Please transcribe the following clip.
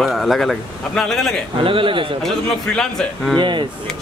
अलग अलग। अपना अलग अलग है? अलग अलग है सर। अच्छा, तुम लोग फ्रीलांस है? यस।